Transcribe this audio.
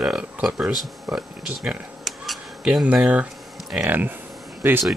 Clippers, but you're just gonna get in there and basically